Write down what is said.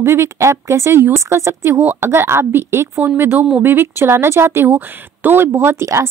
MobiKwik app कैसे use कर सकते हो। अगर आप भी एक फ़ोन में दो मोबिक्विक चलाना चाहते हो तो बहुत ही